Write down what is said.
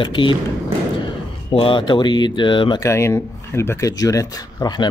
تركيب وتوريد مكاين ال package unit. راح نعمل.